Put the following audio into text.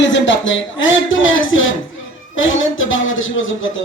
Intelligent আপনি। একদম accident. বলেন তো বাংলাদেশের ওজন কত?